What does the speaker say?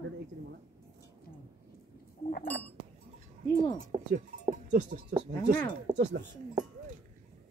Chos, chos, chos, chos, chos la.